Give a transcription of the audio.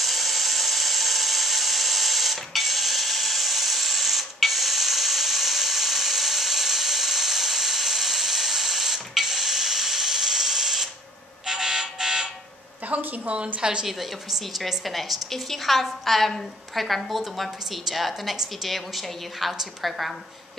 The honking horn tells you that your procedure is finished. If you have programmed more than one procedure, the next video will show you how to program